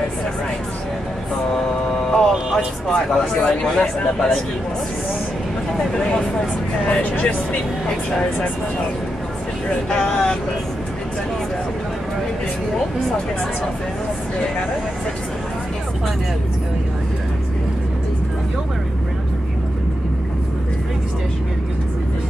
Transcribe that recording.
It rains. Oh, I just like Kalau selain Monas ada apa lagi? Just thin ponchos over the top. Didn't really do much, but it's only about It's warm, so I guess it's not really matter. I'll find out what's going on. You're wearing brown. Maybe station getting.